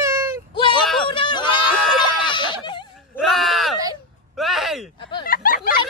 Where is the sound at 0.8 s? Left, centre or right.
Centre.